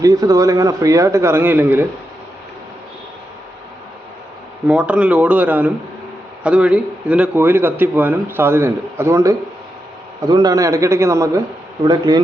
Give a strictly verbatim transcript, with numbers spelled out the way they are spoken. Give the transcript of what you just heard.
Leaf ഇതുപോലെ ഇങ്ങനെ free ആയിട്ട് കറങ്ങിയില്ലെങ്കിൽ മോട്ടറിന് ലോഡ് വരാനും അതുവഴി ഇതിന്റെ കോയിൽ കത്തിപ്പോകാനും സാധ്യതയുണ്ട്. അതുകൊണ്ട് അതുകൊണ്ടാണ് ഇടയ്ക്കിടയ്ക്ക് നമുക്ക് ഇവിടെ ക്ലീൻ.